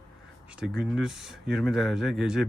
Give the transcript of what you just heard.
İşte gündüz 20 derece, gece.